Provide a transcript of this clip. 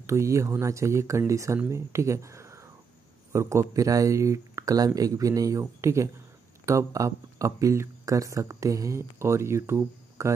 तो ये होना चाहिए कंडीशन में, ठीक है। और कॉपीराइट क्लेम एक भी नहीं हो, ठीक है, तब आप अपील कर सकते हैं और यूट्यूब का।